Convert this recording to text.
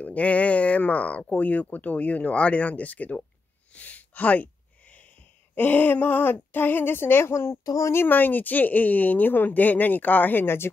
ね。まあ、こういうことを言うのはあれなんですけど。はい。まあ、大変ですね。本当に毎日、日本で何か変な事